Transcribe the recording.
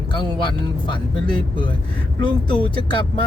กลางวันฝันไปเรื่อยเปื่อยลุงตู่จะกลับมา